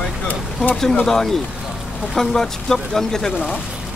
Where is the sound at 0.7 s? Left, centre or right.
Centre.